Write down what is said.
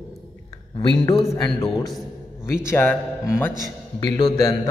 Windows and doors which are much below than the